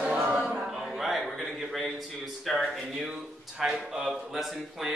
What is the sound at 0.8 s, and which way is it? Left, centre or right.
Speech, centre.